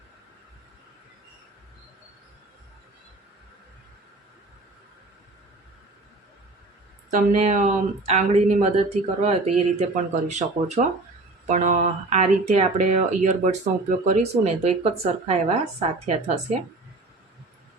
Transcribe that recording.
તમને આંગળીની મદદથી કરવા હોય તો એ રીતે પણ કરી શકો છો, પણ આ રીતે આપણે ઇયરબડ્સનો ઉપયોગ કરીશું ને તો એક જ સરખા એવા સાથિયા થશે.